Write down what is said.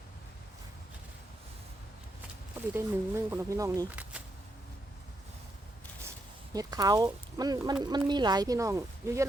พอดีได้หนึ่งหนึ่งพุ่นนะพี่น้องนี่ เห็ดขาวมันมีหลายพี่น้องอยู่เย.